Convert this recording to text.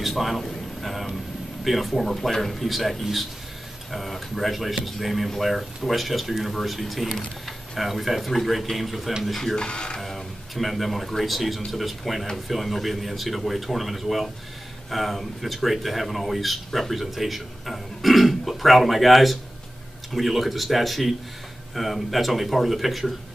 East final. Being a former player in the PSAC East, congratulations to Damian Blair, the West Chester University team. We've had 3 great games with them this year. Commend them on a great season to this point. I have a feeling they'll be in the NCAA tournament as well. And it's great to have an All-East representation. But proud of my guys. When you look at the stat sheet, that's only part of the picture.